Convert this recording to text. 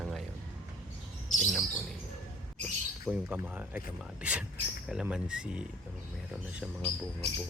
Ngayon. Tingnan po ninyo. Ito po yung kamatis, kalamansi. Oh, meron na siya mga bunga-bunga.